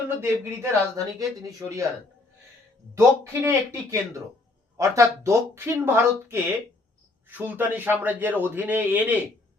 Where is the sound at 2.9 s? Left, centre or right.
Right.